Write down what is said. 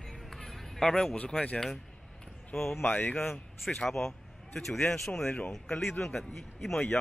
250块钱，说我买一个碎茶包，就酒店送的那种，跟立顿跟一模一样。